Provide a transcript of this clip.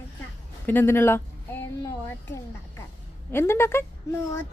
പിന്നെ എന്തിനുള്ള? എന്തുണ്ടാക്കാൻ?